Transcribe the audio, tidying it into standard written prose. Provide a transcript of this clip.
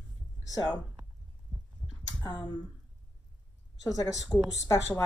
So it's like a school specialized.